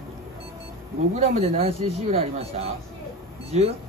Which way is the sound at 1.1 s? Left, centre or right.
Right.